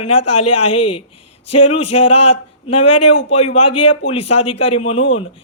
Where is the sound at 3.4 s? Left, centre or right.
Left.